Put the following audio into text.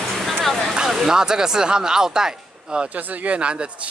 然后这个是他们奥黛，就是越南的。